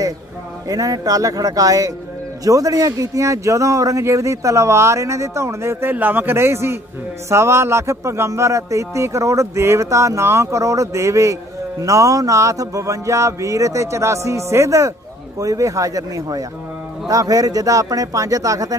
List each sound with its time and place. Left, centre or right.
0.7 s a man's voice: right